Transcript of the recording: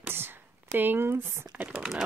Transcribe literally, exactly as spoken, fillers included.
things. I don't know.